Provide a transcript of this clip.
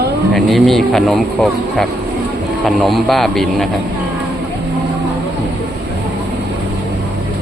อันนี้มีขนมครกครับ ขนมบ้าบินนะครับ